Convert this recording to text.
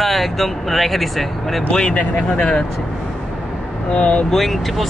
একদম রেখে দিছে, মানে বোয়িং দেখেন এখনো দেখা যাচ্ছে, বোয়িং 777।